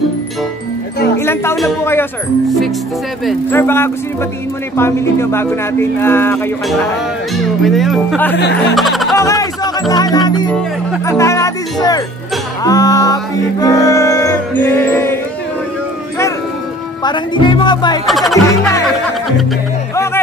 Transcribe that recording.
Ilang taon na po kayo, sir? 67. Sir, baka gusto niyo batiin mo na yung family niyo bago natin kayo kantahan. Okay na yun. Okay, so kantahan natin. Kantahan natin si sir. Happy birthday to you. Sir, parang hindi kayo mga bikers. Ang hina eh. Okay.